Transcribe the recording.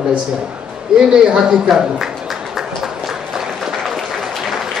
Malaysia. Ini hakikatnya.